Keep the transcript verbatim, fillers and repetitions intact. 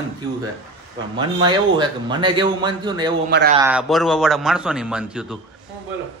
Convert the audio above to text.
થયું છે, પણ મનમાં એવું છે કે મને જેવું મન થયું ને એવું અમારા બોરવા વાળા માણસોની મન થયું હતું. હું બોલો.